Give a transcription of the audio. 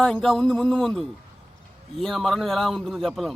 ఇంకా ఉంది ముందు ముందు. ఈయన మరణం ఎలా ఉంటుందో చెప్పలేం.